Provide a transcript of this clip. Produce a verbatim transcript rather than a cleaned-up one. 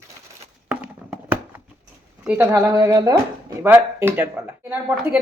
এটা ঢালা হয়ে গেল, এবার এইটার পালা। কেনার পর থেকে।